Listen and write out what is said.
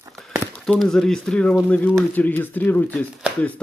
Кто не зарегистрирован на Виолити, регистрируйтесь. То есть.